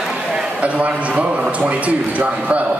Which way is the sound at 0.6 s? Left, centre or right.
Right.